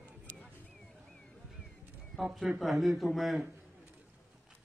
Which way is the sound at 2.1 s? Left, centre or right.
Centre.